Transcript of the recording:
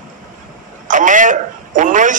আমাৰ 19।